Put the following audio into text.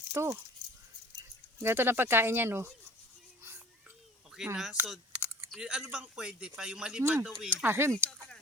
Ito. Ganito lang pagkain niya, no? Okay na. So, ano bang pwede pa? Yung maliban daw eh. Asim.